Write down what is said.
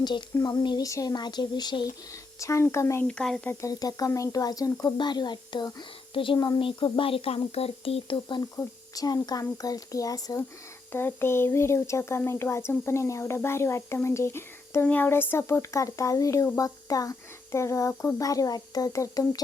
म्हणजे मम्मीविषयी, माझ्याविषयी छान कमेंट करतात, तर त्या कमेंट वाचून खूप भारी वाटतं. तुझी मम्मी खूप भारी काम करती, तू पण खूप छान काम करते असं. तर ते व्हिडिओच्या कमेंट वाचून पण आहे ना एवढं भारी वाटतं. म्हणजे तुम्ही एवढं सपोर्ट करता, व्हिडिओ बघता, तर खूप भारी वाटतं. तर तुमच्या.